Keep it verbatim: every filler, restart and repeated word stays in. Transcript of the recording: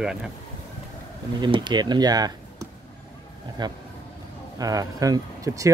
นะครับ ตรงนี้จะมีเกจน้ำยา นะครับ เครื่องชุดเชื่อม